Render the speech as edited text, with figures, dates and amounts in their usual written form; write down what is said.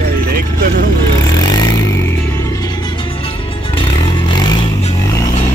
Directo, ¿no, güey? O sea.